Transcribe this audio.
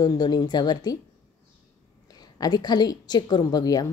2-2 इंचावरती. आधी खाली चेक करून बघूया.